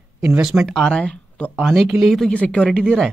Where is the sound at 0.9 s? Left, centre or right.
Left.